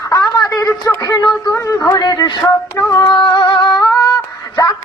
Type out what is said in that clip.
আমাদের চোখে নতুন ভোরের স্বপ্ন।